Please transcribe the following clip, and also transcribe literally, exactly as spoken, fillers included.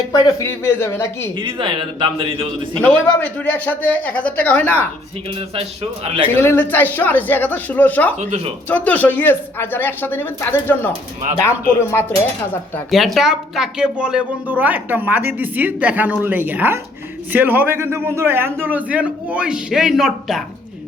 এক পাইটা ফ্রি পেয়ে যাবে নাকি? ফ্রি যায়, এটা দাম দাঁড়িয়ে দেবো যদি সিঙ্গেল। না, ওইভাবে দুটো একসাথে এক হাজার টাকা হয় না? যদি সিঙ্গেল চারশো আর সিঙ্গেল নিলে চারশো আর হচ্ছে এক হাজার ষোলোশো। চোদ্দশো। চোদ্দশো, ইয়েস। আর যারা একসাথে নেবেন তাদের জন্য মাত্র। দাম পড়বে মাত্র এক হাজার টাকা। গেট আপ কাকে বলে বন্ধুরা, একটা মাদি দিছি দেখানোর লেগে, হ্যাঁ সেল হবে কিন্তু বন্ধুরা। অ্যান্ডোলজিয়ান ওই সেই নটটা।